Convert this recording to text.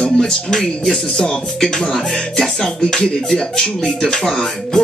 So much green, yes, it's all fucking mine. That's how we get it up, truly defined.